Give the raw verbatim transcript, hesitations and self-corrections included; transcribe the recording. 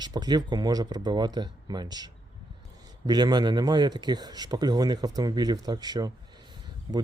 Шпаклівку може пробивати менше. Біля мене немає таких шпакльованих автомобілів, так що.